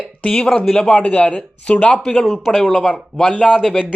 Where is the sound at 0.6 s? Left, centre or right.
Centre.